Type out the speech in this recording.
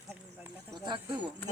To tak było.